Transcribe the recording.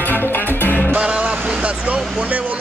Para la fundación Ponle.